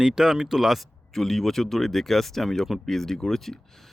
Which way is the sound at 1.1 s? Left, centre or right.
Centre.